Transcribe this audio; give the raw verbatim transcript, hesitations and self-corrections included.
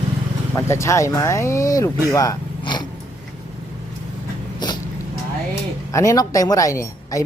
มันจะใช่ไหมลูกพี่ว่า ใช่ อันนี้นอกแต่งเมื่อไหร่นี่ไอ